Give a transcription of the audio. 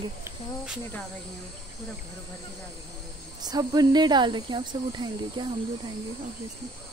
सबने डाल रखी हैं, पूरा भर भर के डाल रखे हैं। सब ने डाल रखी हैं, अब सब उठाएंगे क्या? हम भी उठाएंगे ऑब्वियसली।